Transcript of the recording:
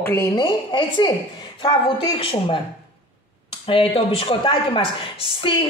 Κλείνει, έτσι. Θα βουτήξουμε το μπισκοτάκι μας στη